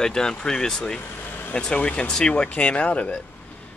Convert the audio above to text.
I'd done previously, and so we can see what came out of it.